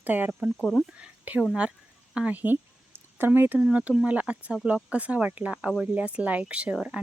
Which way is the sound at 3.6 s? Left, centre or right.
Centre.